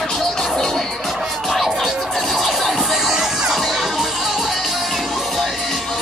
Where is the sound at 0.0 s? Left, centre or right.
Centre.